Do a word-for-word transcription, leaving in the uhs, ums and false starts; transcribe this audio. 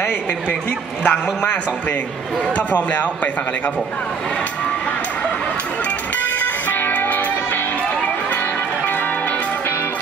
เป็นเพลงที่ดังมากๆสองเพลงถ้าพร้อมแล้วไปฟังกันเลยครับผม